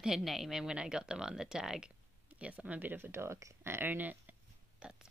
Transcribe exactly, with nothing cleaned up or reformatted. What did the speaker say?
Their name and when I got them on the tag. Yes, I'm a bit of a dork. I own it. That's